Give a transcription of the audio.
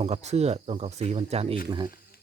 ตรงกับเสื้อตรงกับสีวันจันทร์อีกนะฮะ